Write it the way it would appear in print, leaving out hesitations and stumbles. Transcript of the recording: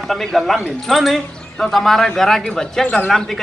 તમે ગલ્લા મિલશો ને તો તમારા ગરાકી વચ્ચે ગલ્લામાંથી.